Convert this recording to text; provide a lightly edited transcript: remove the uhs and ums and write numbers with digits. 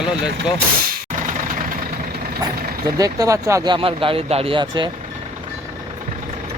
চলো, let's go. তো দেখতে পাচ্ছ আগে আমার গাড়ি দাঁড়িয়ে আছে।